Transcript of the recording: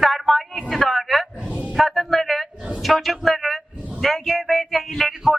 Sermaye iktidarı kadınları, çocukları, LGBT'leri.